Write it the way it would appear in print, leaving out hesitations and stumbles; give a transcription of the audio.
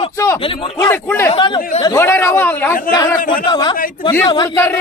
ಕುಳ್ಳಿ ಕುಳ್ಳಿ ನೋಡ್ಯಾರ ಯಾವ ಈಗ ಕೊಡ್ತಾರ್ರಿ.